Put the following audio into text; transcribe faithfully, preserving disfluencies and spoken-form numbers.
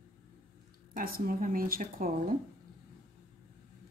Passo novamente a cola.